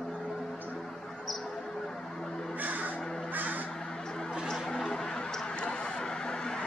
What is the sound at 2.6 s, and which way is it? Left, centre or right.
Crow, right.